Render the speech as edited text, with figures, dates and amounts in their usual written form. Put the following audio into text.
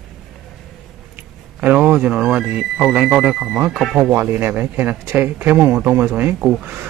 အဲ့တော့ကျွန်တော်တို့ကဒီ outline ကောက်တဲ့ခါမှာခပ်ဖွာဖွာလေးနဲ့ပဲခဲမုံကိုတုံးမယ်ဆိုရင်ကို။